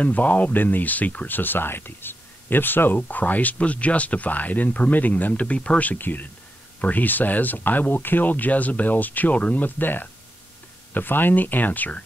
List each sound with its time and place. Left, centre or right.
0.0 s speech: left
9.8 s speech: left